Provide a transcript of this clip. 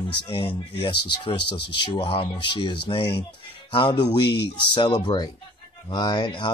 In Jesus Christus, Yeshua HaMoshiach's name. How do we celebrate? Right? How